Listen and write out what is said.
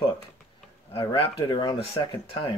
Hook. I wrapped it around a second time.